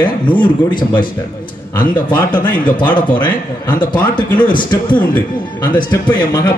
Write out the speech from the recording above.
100 கோடி சம்பாதிச்சிட்டார். அந்த பாட்டை தான் இங்க பாட போறேன். அந்த பாட்டுக்குன்னு ஒரு ஸ்டெப்பு உண்டு. அந்த ஸ்டெப்பை என் மகா.